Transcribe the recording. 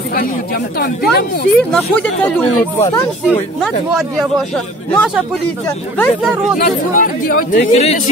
Людям там, біля Там всі знаходяться люди, там всі, Нацгвардія ваша, наша поліція, весь народ. Нацгвардія, Не кричи.